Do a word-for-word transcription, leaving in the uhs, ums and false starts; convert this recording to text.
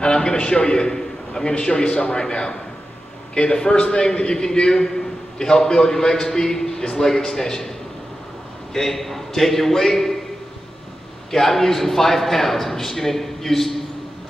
And I'm gonna show you, I'm gonna show you some right now. Okay, the first thing that you can do to help build your leg speed is leg extension. Okay, take your weight. Okay, I'm using five pounds. I'm just gonna use